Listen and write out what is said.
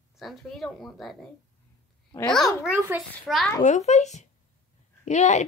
Since we don't want that name. Hello, Rufus Fry. Rufus? You like to